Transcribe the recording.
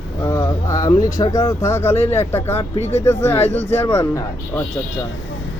আওয়ামী লীগ সরকার থাকাকালীন একটা card free করতেছে আইজুল চেয়ারম্যান। হ্যাঁ। আচ্ছা আচ্ছা।